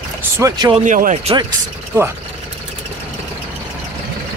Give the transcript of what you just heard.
Switch on the electrics.